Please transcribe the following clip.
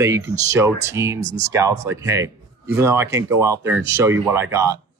That you can show teams and scouts like, hey, even though I can't go out there and show you what I got,